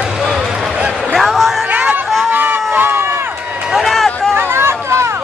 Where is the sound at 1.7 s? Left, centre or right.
Right.